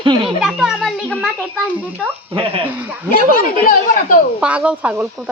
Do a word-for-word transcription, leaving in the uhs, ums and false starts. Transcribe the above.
এটা তো আমার লিগে মাথায় পান দিত। পাগল ছাগল।